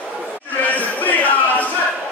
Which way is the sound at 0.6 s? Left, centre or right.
Left.